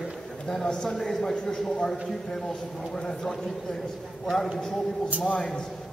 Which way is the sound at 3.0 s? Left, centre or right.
Centre.